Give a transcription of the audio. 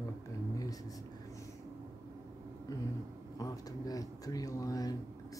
And this is after that three line.